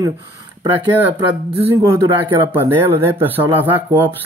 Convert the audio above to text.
Para desengordurar aquela panela, né, pessoal, lavar copos.